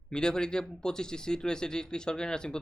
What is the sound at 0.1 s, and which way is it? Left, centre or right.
Speech, centre.